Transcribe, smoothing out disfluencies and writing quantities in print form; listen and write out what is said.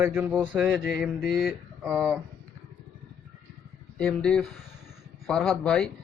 একজন বলছে যে এমডি ফারহাদ ভাই।